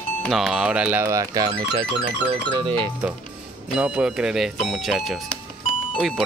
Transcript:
No, ahora al lado de acá, muchachos, no puedo creer esto. No puedo creer esto, muchachos. Uy, por